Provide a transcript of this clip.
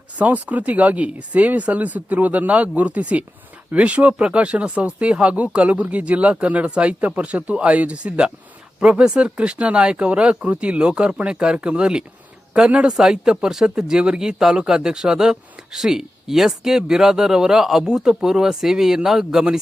ಸಂಸ್ಕೃತಿಗಾಗಿ ಸೇವೆ ಸಲ್ಲಿಸುತ್ತಿರುವುದನ್ನು ಗುರುತಿಸಿ ವಿಶ್ವ ಪ್ರಕಾಶನ ಸಂಸ್ಥೆ ಹಾಗೂ ಕಲಬುರಗಿ ಜಿಲ್ಲಾ ಕನ್ನಡ ಸಾಹಿತ್ಯ ಪರಿಷತ್ತು ಆಯೋಜಿಸಿದ್ದ ಪ್ರೊಫೆಸರ್ ಕೃಷ್ಣ ನಾಯಕ್ ಅವರ ಕೃತಿ ಲೋಕಾರ್ಪಣೆ ಕಾರ್ಯಕ್ರಮದಲ್ಲಿ ಕನ್ನಡ ಸಾಹಿತ್ಯ ಪರಿಷತ್ ಜೇವರ್ಗಿ ತಾಲೂಕಾಧ್ಯಕ್ಷರಾದ ಶ್ರೀ ಎಸ್ಕೆ ಬಿರಾದರ್ ಅವರ ಅಭೂತಪೂರ್ವ ಸೇವೆಯನ್ನ ಗಮನಿಸಿ.